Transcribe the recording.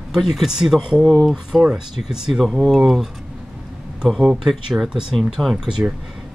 But you could see the whole forest. You could see the whole picture at the same time, because you're